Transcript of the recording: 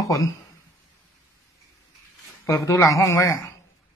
ขน เปิดประตูหลังห้องไว้อะ